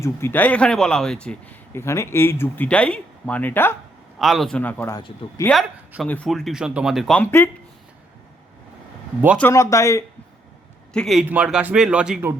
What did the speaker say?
যুক্তিটাই এখানে বলা হয়েছে, এখানে এই যুক্তিটাই মানেটা আলোচনা করা হয়েছে। তো ক্লিয়ার? সঙ্গে ফুল টিউশন তোমাদের কমপ্লিট। বচন অধ্যায়ে থেকে 8 মার্ক আসবে, লজিক নোট।